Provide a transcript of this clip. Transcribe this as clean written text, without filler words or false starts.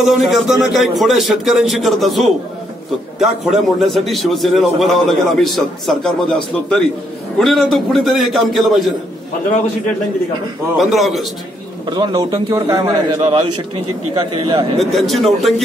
अंमलबजावणी करताना काही खोड्या शेतकऱ्यांशी करत असू तर त्या खोड्या मोडण्यासाठी शिवसेनेला उभं राहावं लागेल. आम्ही सरकारमध्ये असलो तरी कुणी ना तो कुणीतरी हे काम केलं पाहिजे. 15 ऑगस्ट डेडलाईन दिली का आपण? 15 ऑगस्ट. पण तुम्हाला नौटंकीवर काय म्हणायचं? राजू शेट्टींनी जी टीका केलेली आहे. त्यांची नौटंकी.